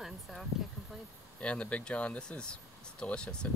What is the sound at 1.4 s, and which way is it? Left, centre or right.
Speech, centre.